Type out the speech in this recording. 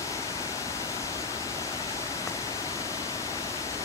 (no speech)